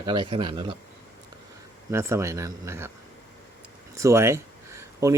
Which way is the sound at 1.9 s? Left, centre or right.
Centre.